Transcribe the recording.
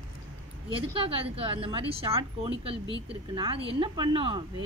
எதுக்காக அதுக்கு அந்த மாதிரி short conical peak இருக்குன்னா, அது என்ன பண்ணும்?